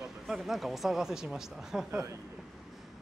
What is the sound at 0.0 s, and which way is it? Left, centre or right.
A woman's voice, centre.